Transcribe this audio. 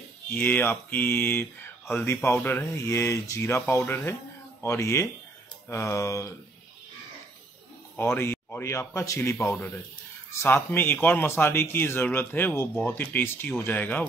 ये आपकी हल्दी पाउडर है, ये जीरा पाउडर है और ये आपका चिली पाउडर है। साथ में एक और मसाले की ज़रूरत है, वो बहुत ही टेस्टी हो जाएगा।